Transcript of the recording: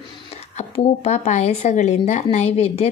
ಅಪೂಪ ಪಾಯಸಗಳಿಂದ ನೈವೇದ್ಯ.